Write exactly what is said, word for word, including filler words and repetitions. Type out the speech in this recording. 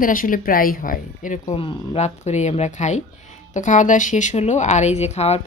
আসলে প্রায় হয় এরকম রাত করে আমরা খাই। তো খাওয়া দাওয়া শেষ হলো। আর এই যে খাওয়ার।